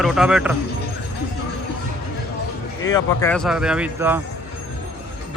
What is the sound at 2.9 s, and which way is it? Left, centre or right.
Speech, centre.